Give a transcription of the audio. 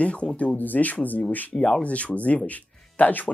Ter conteúdos exclusivos e aulas exclusivas, está disponível.